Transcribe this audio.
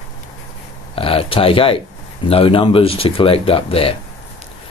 Take 8. No numbers to collect up there.